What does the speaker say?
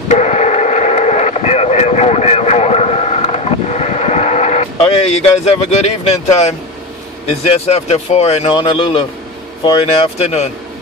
Yeah, 10-4, 10-4. Okay, you guys have a good evening time. It's just after 4 in Honolulu, 4 in the afternoon.